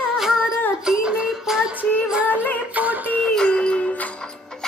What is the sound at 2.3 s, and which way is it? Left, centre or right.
Music, right.